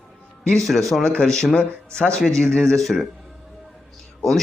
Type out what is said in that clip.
Bir süre sonra karışımı saç ve cildinize sürün. Onu